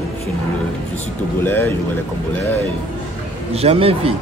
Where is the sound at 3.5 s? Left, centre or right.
Centre.